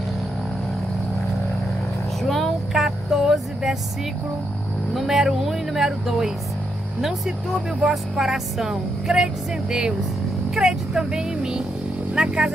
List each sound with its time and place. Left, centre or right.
2.2 s vehicle: centre
4.9 s speech: centre